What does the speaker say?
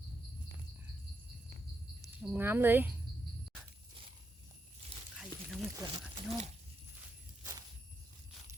งามๆเลย ไข่เป็นน้องเสือค่ะพี่น้อง